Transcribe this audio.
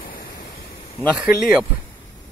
На хлеб.